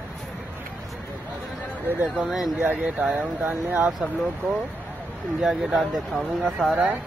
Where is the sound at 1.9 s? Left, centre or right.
Right.